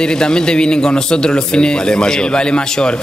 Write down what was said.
Directamente vienen con nosotros los fines el Ballet Mayor.